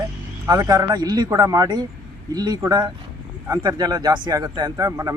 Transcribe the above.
ಆದ ಕಾರಣ ಇಲ್ಲಿ ಕೂಡ ಮಾಡಿ, ಇಲ್ಲಿ ಕೂಡ ಅಂತರ್ಜಲ ಜಾಸ್ತಿ ಆಗುತ್ತೆ ಅಂತ ನಮ್ಮ.